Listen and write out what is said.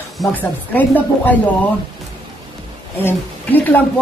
Mag-subscribe na po kayo and click lang po.